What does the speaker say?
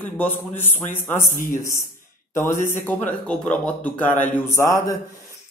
Em boas condições nas vias. Então, às vezes você compra a moto do cara ali usada.